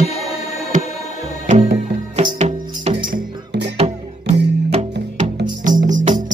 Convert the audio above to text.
(no speech)